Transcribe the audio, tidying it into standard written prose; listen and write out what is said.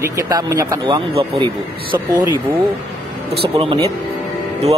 Jadi kita menyiapkan uang 20.000, 10.000 untuk 10 menit,